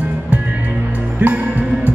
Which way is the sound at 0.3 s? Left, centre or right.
Right.